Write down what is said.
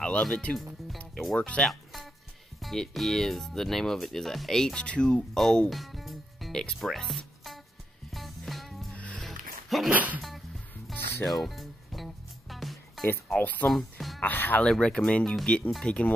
I love it too. It works out. It is, the name of it is a H2O Express. So, it's awesome. I highly recommend you picking